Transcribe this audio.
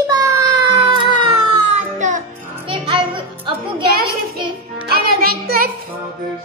Bought. Appu gave you And a necklace.